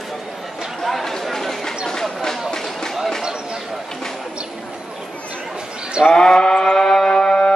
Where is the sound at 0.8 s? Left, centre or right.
Centre.